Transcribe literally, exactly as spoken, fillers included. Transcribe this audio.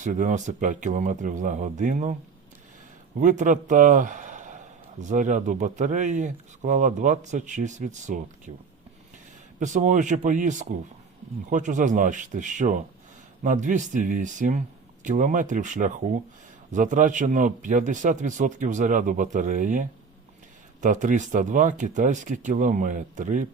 дев'яносто п'ять кілометрів за годину. Витрата заряду батареї склала двадцять шість відсотків. Підсумовуючи поїздку, хочу зазначити, що на двісті вісім кілометрів шляху затрачено п'ятдесят відсотків заряду батареї та триста два китайські кілометри.